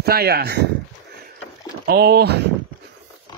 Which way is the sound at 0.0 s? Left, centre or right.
Right.